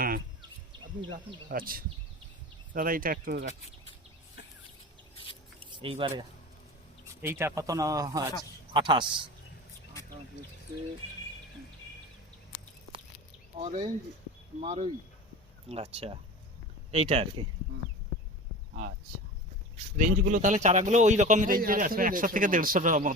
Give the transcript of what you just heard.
হ্যাঁ। আপনি রাখুন। আচ্ছা দাদা, এটা একটু রাখ। এইবারে এইটা কত না? আচ্ছা, 28। 28 হচ্ছে অরেঞ্জ মারুই। আচ্ছা, এইটা আর কি। হুম। আচ্ছা, রেঞ্জগুলো তাহলে চারাগুলো ওই রকম রেঞ্জের আসবে, 100 থেকে 150 টাকার।